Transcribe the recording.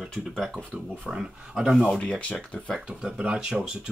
to the back of the woofer, and I don't know the exact effect of that, but I chose a